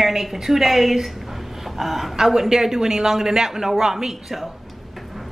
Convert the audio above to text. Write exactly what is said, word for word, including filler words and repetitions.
Marinate for two days. Uh, I wouldn't dare do any longer than that with no raw meat, so.